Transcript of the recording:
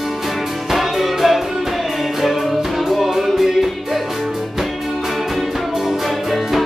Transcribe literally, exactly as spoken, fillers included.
Father of the land of New Orleans.